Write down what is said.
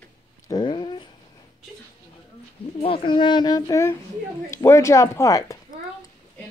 Girl, you walking around out there? Where'd y'all park? Girl.